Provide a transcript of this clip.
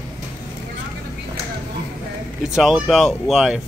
It's all about life.